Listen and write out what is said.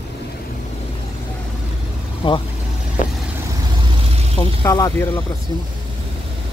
Ó. Como que tá a ladeira lá pra cima.